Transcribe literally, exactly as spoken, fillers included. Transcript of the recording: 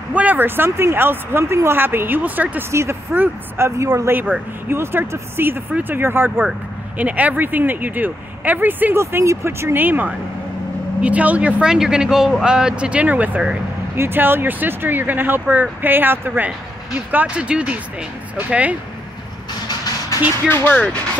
Whatever, something else, something will happen. You will start to see the fruits of your labor. You will start to see the fruits of your hard work in everything that you do. Every single thing you put your name on. You tell your friend you're gonna go, uh, to dinner with her. You tell your sister you're gonna help her pay half the rent. You've got to do these things, okay? Keep your word.